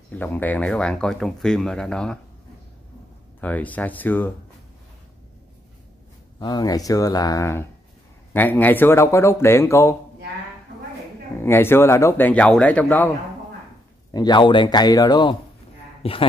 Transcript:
Cái lồng đèn này các bạn coi trong phim rồi đó, đó. Thời xa xưa. Đó, ngày xưa là ngày xưa đâu có đốt điện cô. Dạ, không có điện đâu. Ngày xưa là đốt đèn dầu để trong đó. Đèn dầu, đèn cày rồi đúng không? Dạ.